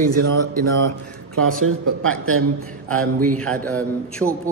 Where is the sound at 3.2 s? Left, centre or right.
Centre.